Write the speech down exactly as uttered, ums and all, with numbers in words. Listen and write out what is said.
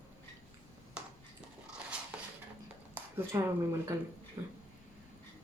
รสชาติไม่เหมือนกันนะ